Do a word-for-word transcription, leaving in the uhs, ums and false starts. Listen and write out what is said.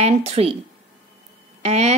And three. And.